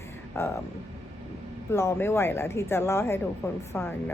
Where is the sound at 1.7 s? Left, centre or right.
Centre.